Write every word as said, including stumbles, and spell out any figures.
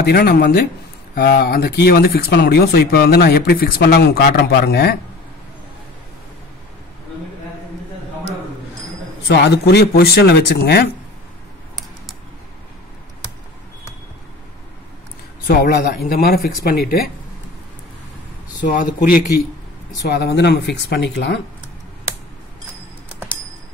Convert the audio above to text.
பார்த்தீங்கன்னா நம்ம வந்து அந்த கீயை வந்து ஃபிக்ஸ் பண்ண முடியும். ஸோ இப்போ வந்து நான் எப்படி ஃபிக்ஸ் பண்ணலாம் உங்களுக்கு காட்டுறேன் பாருங்கள். ஸோ அதுக்குரிய பொசிஷனில் வச்சுக்கோங்க. ஸோ அவ்வளோதான். இந்த மாதிரி ஃபிக்ஸ் பண்ணிவிட்டு ஸோ அதுக்குரிய கீ ஸோ அதை வந்து நம்ம ஃபிக்ஸ் பண்ணிக்கலாம்.